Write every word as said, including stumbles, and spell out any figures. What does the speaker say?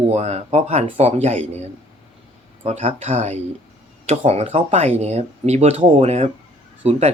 วัวพ่อพันธุ์ฟอร์มใหญ่นะครับ ก็ทักทาย เจ้าของกันเข้าไปนะครับมีเบอร์โทรนะครับ ศูนย์ แปด